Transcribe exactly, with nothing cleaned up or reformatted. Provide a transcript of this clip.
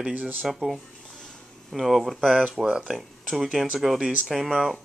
These are simple. You know, over the past, what, I think two weekends ago, these came out.